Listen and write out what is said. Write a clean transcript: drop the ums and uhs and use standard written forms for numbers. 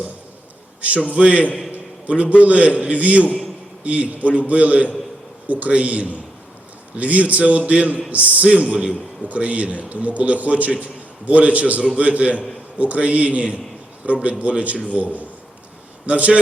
Щоб ви полюбили Львів і полюбили Україну. Львів – це один з символів України, тому коли хочуть боляче зробити Україні, роблять боляче Львову.